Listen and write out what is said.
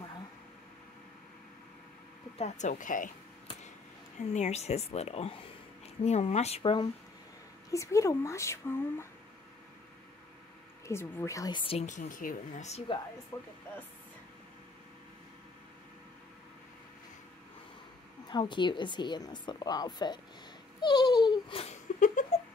Well, but that's okay. And there's his little mushroom. His little mushroom. He's really stinking cute in this, you guys. Look at this. How cute is he in this little outfit?